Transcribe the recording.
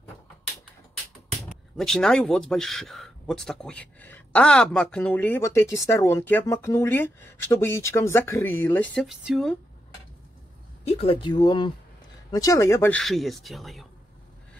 Начинаю вот с больших. Вот с такой. Обмакнули, вот эти сторонки обмакнули, чтобы яичком закрылось все. И кладем. Сначала я большие сделаю.